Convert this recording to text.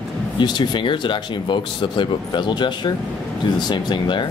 Use two fingers, it actually invokes the PlayBook bezel gesture. Do the same thing there.